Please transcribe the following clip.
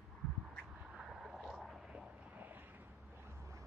(no speech)